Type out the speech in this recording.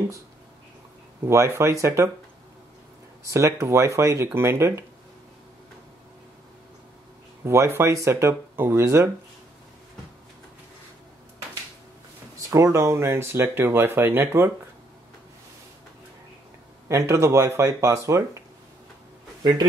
Wi-Fi setup, select Wi-Fi recommended, Wi-Fi setup wizard, scroll down and select your Wi-Fi network, enter the Wi-Fi password. Printer.